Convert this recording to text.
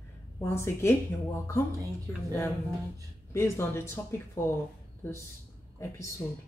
Once again, you're welcome. Thank you very much. Based on the topic for this episode.